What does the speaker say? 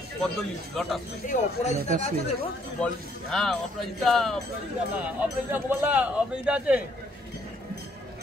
পদ্মলি, lotus. বল। হ্যাঁ, অপরাজিতা, অপরাজিতা না, অপরাজিতা গোপালা, অপরাজিতা আছে।